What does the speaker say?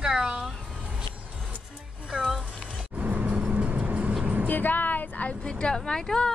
Girl. It's American Girl. You guys, I picked up my dog.